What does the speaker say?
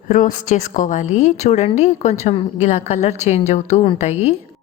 Roast చేసుకోవాలి. చూడండి, కొంచెం ఇలా కలర్ చేంజ్ అవుతూ ఉంటాయి.